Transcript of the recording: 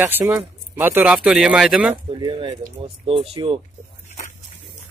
Yaxshimi? Motor avtol yemaydimi? Avtol yemaydi, мост dovushi yo'q.